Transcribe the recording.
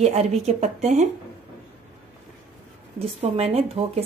ये अरबी के पत्ते हैं जिसको मैंने धो के।